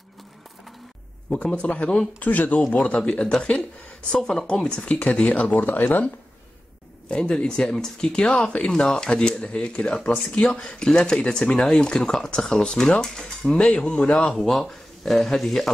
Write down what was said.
وكما تلاحظون توجد بوردة بالداخل، سوف نقوم بتفكيك هذه البوردة أيضا. عند الانتهاء من تفكيكها فإن هذه الهياكل البلاستيكية لا فائدة منها، يمكنك التخلص منها. ما يهمنا هو هذه.